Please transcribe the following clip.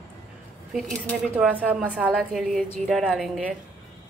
फिर इसमें भी थोड़ा सा मसाला के लिए जीरा डालेंगे।